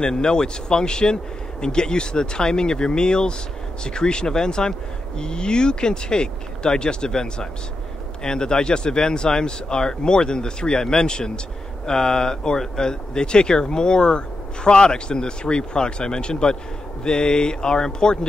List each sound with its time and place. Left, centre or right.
0.0 s speech: centre